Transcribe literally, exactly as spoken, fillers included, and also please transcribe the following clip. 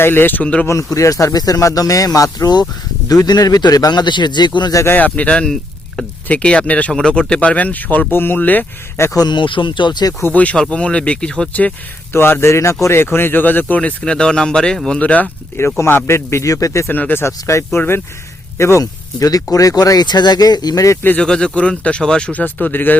চাইলে সুন্দরবন কুরিয়ার সার্ভিসের মাধ্যমে মাত্র দুই দিনের ভিতরে বাংলাদেশের যে কোনো জায়গায় আপনি এটা থেকেই আপনি এটা সংগ্রহ করতে পারবেন স্বল্প মূল্যে। এখন মৌসুম চলছে, খুবই স্বল্প মূল্যে বিক্রি হচ্ছে। তো আর দেরি না করে এখনই যোগাযোগ করুন স্ক্রিনে দেওয়া নাম্বারে। বন্ধুরা, এরকম আপডেট ভিডিও পেতে চ্যানেলকে সাবস্ক্রাইব করবেন এবং যদি করে করার ইচ্ছা জাগে ইমিডিয়েটলি যোগাযোগ করুন। তা সবার সুস্বাস্থ্য, দীর্ঘায়ু।